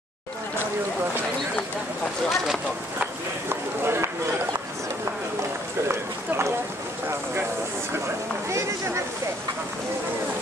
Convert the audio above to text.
セールじゃなくて。